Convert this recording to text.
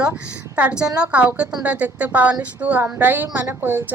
তার জন্য কাউকে তোমরা দেখতে পাওনি, শুধু আমরাই মানে কয়েকজন।